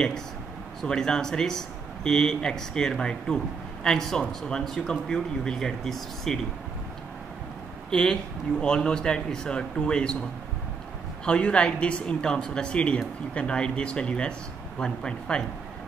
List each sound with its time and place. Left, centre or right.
0.8 s speech: centre
7.9 s speech: centre
11.2 s speech: centre